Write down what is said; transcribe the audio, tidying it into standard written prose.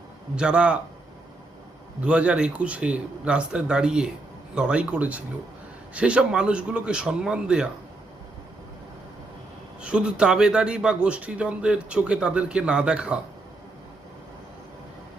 যারা 2021-এ রাস্তায় দাঁড়িয়ে লড়াই করেছিল, সেই সব মানুষগুলোকে সম্মান দেয়া, শুধু তাবেদারি বা গোষ্ঠীদ্বন্দ্বের চোখে তাদেরকে না দেখা।